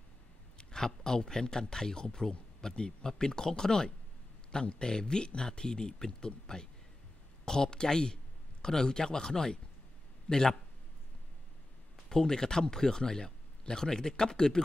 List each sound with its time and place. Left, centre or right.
0.6 s speech: centre
10.3 s a man's voice: left
12.1 s speech: centre